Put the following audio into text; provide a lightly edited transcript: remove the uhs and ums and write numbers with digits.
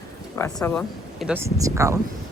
Весело і досить цікаво.